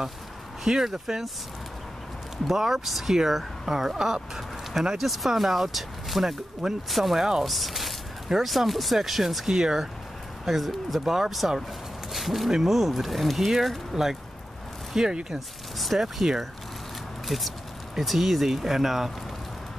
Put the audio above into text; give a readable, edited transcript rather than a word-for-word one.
Here the fence barbs here are up, and I just found out when I went somewhere else, there are some sections here like the barbs are removed, and here, like here, you can step here. It's easy, and.